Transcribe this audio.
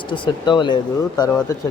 Set అవ్వలేదు. తర్వాత.